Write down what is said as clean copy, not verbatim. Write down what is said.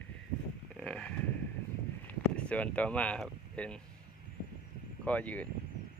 ส่วนต่อมาครับเป็น ข้อยืด